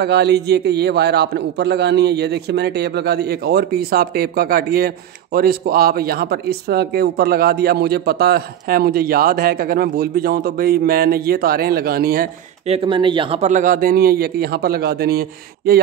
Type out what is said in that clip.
लगा लीजिए कि ये वायर आपने ऊपर लगानी है। ये देखिए मैंने टेप लगा दी। एक और पीस आप टेप का काटिए और इसको आप यहाँ पर इस के ऊपर लगा दिया। मुझे पता है, मुझे याद है कि अगर मैं भूल भी जाऊँ तो भाई मैंने ये तारें लगानी है। एक मैंने यहाँ पर लगा देनी है, एक यहाँ पर लगा देनी है। ये।